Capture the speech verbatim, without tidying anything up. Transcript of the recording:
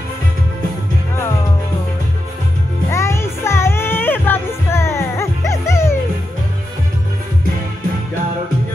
Oh. É isso aí, Bob Stan!